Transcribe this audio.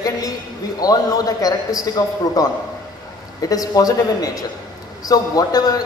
Secondly, we all know the characteristic of proton. It is positive in nature. So whatever